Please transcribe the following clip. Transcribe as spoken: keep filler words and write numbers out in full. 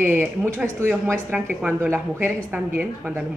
Eh, muchos estudios muestran que cuando las mujeres están bien, cuando las